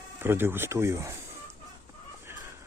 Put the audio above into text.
Продегустую.